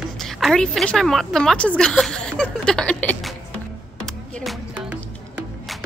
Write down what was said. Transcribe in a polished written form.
I already finished my the matcha's gone. Darn it. Get it done.